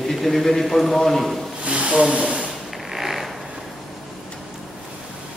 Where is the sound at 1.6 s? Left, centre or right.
Right.